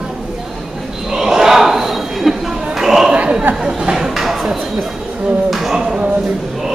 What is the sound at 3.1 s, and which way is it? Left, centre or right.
Chatter, right.